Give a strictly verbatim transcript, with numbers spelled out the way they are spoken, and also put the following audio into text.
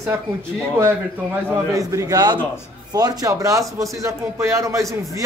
Contigo, Everton, mais uma Valeu, vez, obrigado. Forte abraço, vocês acompanharam mais um Via.